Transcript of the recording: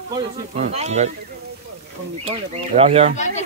Okay. Gracias.